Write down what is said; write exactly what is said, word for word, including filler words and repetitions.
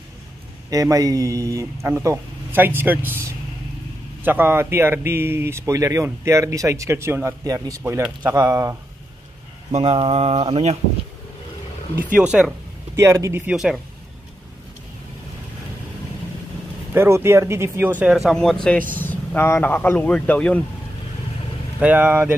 Eh may ano to, side skirts. Tsaka T R D spoiler yon. T R D side skirts yon at T R D spoiler. Tsaka mga ano niya, diffuser, T R D diffuser. Pero T R D diffuser somewhat says na uh, nakaka-lowered daw yun. Kaya.